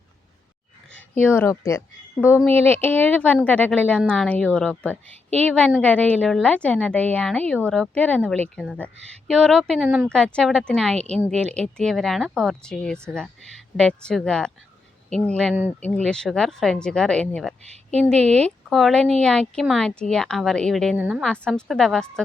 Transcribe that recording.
യൂറോപ്യർ. ഭൂമിയിലെ 7 വൻകരകളിലൊന്നാണ് യൂറോപ്പ്. ഈ വൻകരയിലുള്ള ജനതയെയാണ് യൂറോപ്യർ എന്ന് വിളിക്കുന്നത്. യൂറോപ്പിൽ നിന്നും കച്ചവടത്തിനായി ഇന്ത്യയിൽ എത്തിയവരാണ് പോർച്ചുഗീസുകാർ, ഡച്ചുകാർ, ഇംഗ്ലീഷുകാർ, ഫ്രഞ്ചുകാർ എന്നിവർ. ഇന്ത്യയെ കോളനിയാക്കി മാറ്റിയ അവർ ഇവിടെ നിന്നും അസംസ്കൃത വസ്തു.